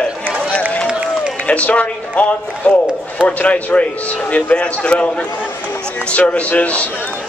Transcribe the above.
And starting on the pole for tonight's race in the Advanced Development Services